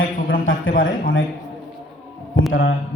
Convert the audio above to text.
Programme থাকতে পারে, অনেক তারা।